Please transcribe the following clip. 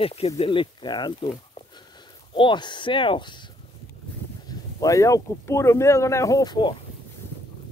Que delicado. Ó céus! Vai álcool puro mesmo, né, Rufo?